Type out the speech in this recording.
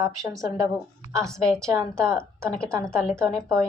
Options ఉండవు. ఆ స్వేచ్ఛ అంతా తనకి తన తల్లితోనే పోయింది.